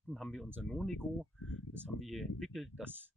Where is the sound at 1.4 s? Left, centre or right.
Left.